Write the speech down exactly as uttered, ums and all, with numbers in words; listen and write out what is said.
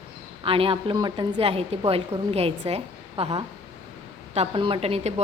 आणि आपलं मटण जे आहे ते बॉईल करून घ्यायचं आहे. पहा, तर आपण मटण इथे बॉ.